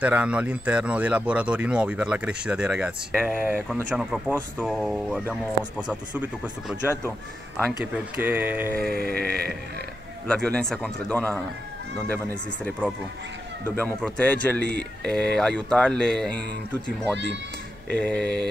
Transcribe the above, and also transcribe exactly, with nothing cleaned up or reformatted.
All'interno dei laboratori nuovi per la crescita dei ragazzi. Eh, quando ci hanno proposto abbiamo sposato subito questo progetto, anche perché la violenza contro le donne non devono esistere proprio, dobbiamo proteggerli e aiutarle in tutti i modi. E